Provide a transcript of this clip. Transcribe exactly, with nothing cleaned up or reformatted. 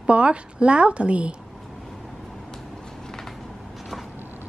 Barked loudly.